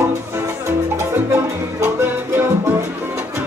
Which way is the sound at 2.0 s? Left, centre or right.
Right.